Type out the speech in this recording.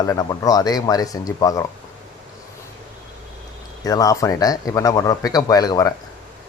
என்ன பண்ணுறோம், அதே மாதிரி செஞ்சு பார்க்குறோம். இதெல்லாம் ஆஃப் பண்ணிட்டேன். இப்போ என்ன பண்ணுறோம், பிக்கப் காயிலுக்கு வரேன்.